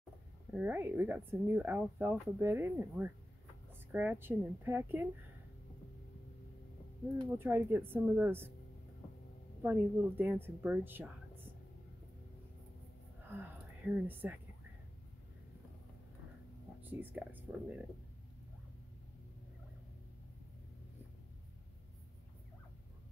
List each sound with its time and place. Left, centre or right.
0.5 s speech: centre
7.2 s speech: centre
9.6 s speech: centre
13.3 s speech: centre
16.8 s speech: centre